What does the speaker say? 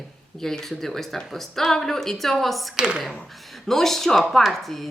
Я їх сюди ось так поставлю і цього скидаємо. Ну що, партії.